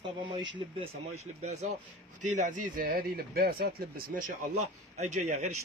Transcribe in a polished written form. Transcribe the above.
مصطفى ماهيش لباسه، ماهيش لباسه أختي العزيزة، هذه لباسه تلبس ما شاء الله. اي جاية غير.